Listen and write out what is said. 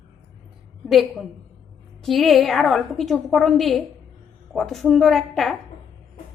দেখুন, চিড়ে আর অল্প কিছু উপকরণ দিয়ে কত সুন্দর একটা।